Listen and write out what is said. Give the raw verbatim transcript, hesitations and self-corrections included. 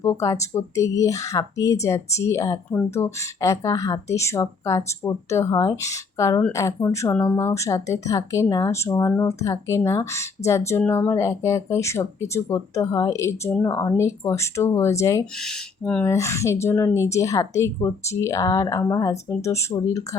কাজ করতে গিয়ে হাঁপিয়ে যাচ্ছি। এখন তো একা হাতে সব কাজ করতে হয়, কারণ এখন সোনামাও সাথে থাকে না, সোহানও থাকে না, যার জন্য আমার একা একাই সব কিছু করতে হয়। এর জন্য অনেক কষ্ট হয়ে যায়, এর জন্য নিজে হাতেই করছি। আর আমার হাজব্যান্ডের শরীর খারাপ।